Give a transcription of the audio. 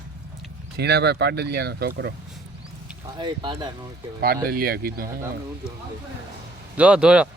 ઝીણાભાઈ પાડલિયાનો છોકરો. પાડા નો કહેવાય. પાડલિયા કીધું હું. જો ધોળો.